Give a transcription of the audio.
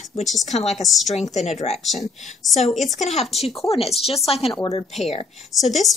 which is kind of like a strength in a direction. So it's going to have two coordinates, just like an ordered pair. So this